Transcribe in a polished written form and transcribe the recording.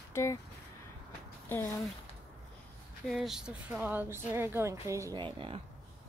And here's the frogs. They're going crazy right now.